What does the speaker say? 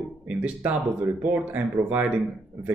In this tab of the report, I'm providing the